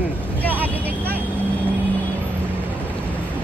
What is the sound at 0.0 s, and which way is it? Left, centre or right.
Vehicle, centre.